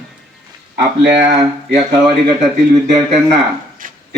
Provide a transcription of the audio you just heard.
आपल्या या कळवाडी गटातील विद्यार्थ्यांना.